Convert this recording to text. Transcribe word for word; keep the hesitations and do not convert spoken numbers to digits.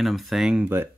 Random thing, but